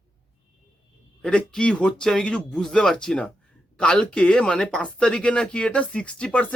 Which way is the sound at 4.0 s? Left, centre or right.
Left.